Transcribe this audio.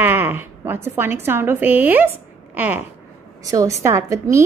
A. What's the phonic sound of A is? A. So start with me.